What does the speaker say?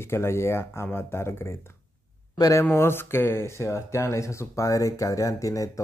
Que la llega a matar Greta. Veremos que Sebastián le dice a su padre que Adrián tiene